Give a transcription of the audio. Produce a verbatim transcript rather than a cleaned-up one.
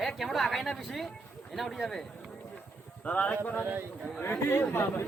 Camera আগাই না বেশি, এনা উঠে যাবে।